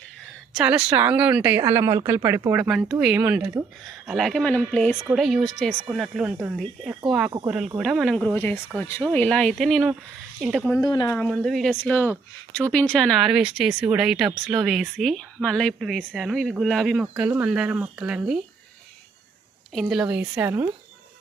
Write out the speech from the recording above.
చాలా స్ట్రాంగ్గా ఉంటాయి. అలా మొలకలు పడిపోవడం అంటూ ఏముండదు. అలాగే మనం ప్లేస్ కూడా యూజ్ చేసుకున్నట్లు ఉంటుంది. ఎక్కువ ఆకుకూరలు కూడా మనం గ్రో చేసుకోవచ్చు. ఇలా అయితే నేను ఇంతకుముందు నా ముందు వీడియోస్లో చూపించాను, హార్వెస్ట్ చేసి కూడా ఈ టబ్స్లో వేసి మళ్ళీ ఇప్పుడు వేసాను. ఇవి గులాబీ మొక్కలు, మందార మొక్కలు అండి, ఇందులో వేసాను.